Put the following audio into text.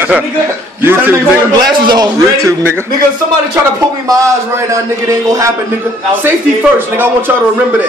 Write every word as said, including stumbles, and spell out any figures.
Nigga. YouTube, nigga. Glasses off. YouTube, nigga. Nigga, somebody try to poke me in my eyes right now, nigga. It ain't gonna happen, nigga. Safety first, nigga. I want y'all to remember that.